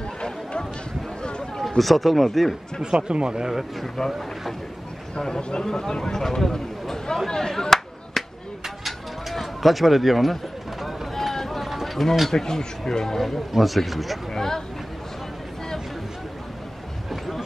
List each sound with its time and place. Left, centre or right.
0.2 s a sound: left
1.8 s speech: centre
2.8 s speech: right
3.8 s speech: centre
5.4 s speech: left
5.7 s speech: centre
7.2 s a sound: left
8.6 s a sound: centre
11.1 s run: centre
11.6 s a sound: centre
12.3 s speech: centre
13.5 s speech: centre
14.3 s speech: centre